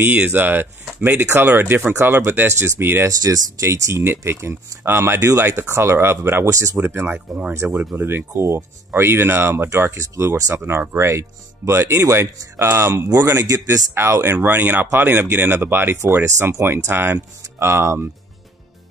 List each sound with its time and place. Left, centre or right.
0.3 s speech: right
3.1 s speech: right
3.6 s speech: right
5.2 s speech: right
5.5 s speech: right
6.5 s speech: right
6.8 s speech: right
13.1 s speech: right
13.7 s speech: right